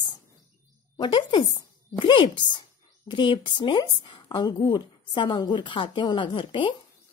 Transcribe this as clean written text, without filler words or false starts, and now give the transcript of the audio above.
What is this? Grapes. Grapes means अंगूर। सब अंगूर खाते हो ना घर पे।